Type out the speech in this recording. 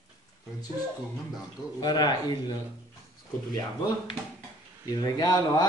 Francesco Mandato farà il scotuliamo il regalo a.